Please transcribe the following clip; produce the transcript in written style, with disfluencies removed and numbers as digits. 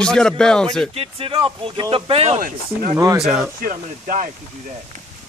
Just got to balance it. When he gets it up, we'll get the balance. The moon's out. Shit, I'm going to die if you do that.